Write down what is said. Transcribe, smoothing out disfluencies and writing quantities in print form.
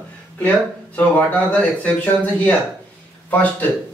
Clear? So what are the exceptions here? First,